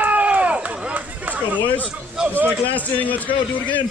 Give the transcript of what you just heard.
Let's go, boys. Just like last inning, let's go. Do it again.